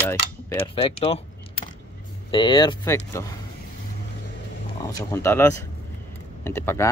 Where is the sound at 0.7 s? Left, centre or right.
Left.